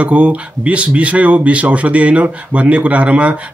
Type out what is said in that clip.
हो, विष विषय हो, विष औषधि होइन भन्ने कुराहरूमा।